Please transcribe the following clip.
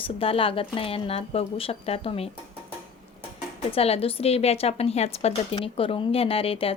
सुद्धा लागत नाही यांना, बघू शकता तुम्ही. तर चला, दुसरी बॅच आपण ह्याच पद्धतीने करून घेणार आहे. त्या.